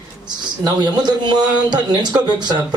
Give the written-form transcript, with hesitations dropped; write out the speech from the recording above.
ನಾವು ಯಮಧರ್ಮ ಅಂತ ನೆನ್ಸ್ಕೋಬೇಕು ಸರ್.